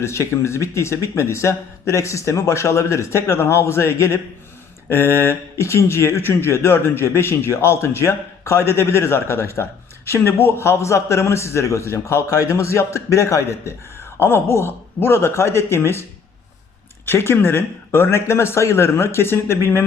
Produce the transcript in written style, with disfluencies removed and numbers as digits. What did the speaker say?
Çekimimiz bittiyse, bitmediyse direkt sistemi başa alabiliriz. Tekrardan hafızaya gelip ikinciye, üçüncüye, dördüncüye, beşinciye, altıncıya kaydedebiliriz arkadaşlar. Şimdi bu hafıza aktarımını sizlere göstereceğim. Kaydımızı yaptık, 1'e kaydetti. Ama burada kaydettiğimiz çekimlerin örnekleme sayılarını kesinlikle bilmemiz